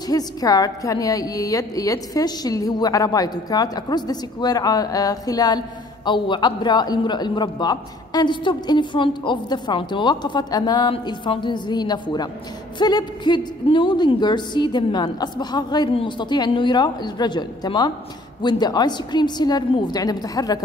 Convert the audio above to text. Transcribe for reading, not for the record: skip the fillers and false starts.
His cart، كان يدفش اللي هو عربايته، cart across the square، خلال أو عبر المربع، and stopped in front of the fountain، ووقفت أمام ال fountains اللي هي نافورة. Philip could no longer see the man، أصبح غير مستطيع أنه يرى الرجل، تمام. When the ice cream seller moved، عندما تحرك.